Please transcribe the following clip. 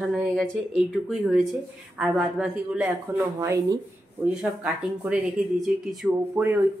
হয়ে গেছে, এইটুকুই হয়েছে, আর বাদ বাকিগুলো এখনও হয়নি। ওই যে সব কাটিং করে রেখে দিয়েছে, কিছু ওপরে ওই।